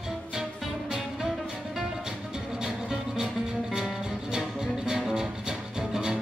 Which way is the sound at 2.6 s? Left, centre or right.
Centre.